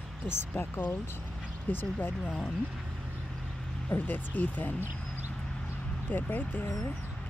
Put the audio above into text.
The speckled is a red roan, or that's Ethan. That right there.